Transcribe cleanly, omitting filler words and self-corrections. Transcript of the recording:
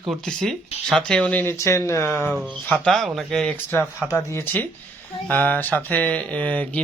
করতেছি। সাথে উনি নিচ্ছেন ফাতা, ওনাকে এক্সট্রা ফাতা দিয়েছি, সাথে।